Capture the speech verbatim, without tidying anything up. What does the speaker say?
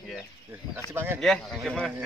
Nggih. Nggih, makasih, Pak, nggih. Nggih, suksma.